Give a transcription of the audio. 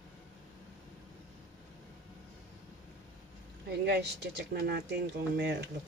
Ayun guys, check na natin kung meron.